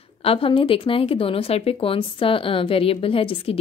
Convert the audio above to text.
अब हमने देखना है कि दोनों साइड पे कौन सा वेरिएबल है जिसकी।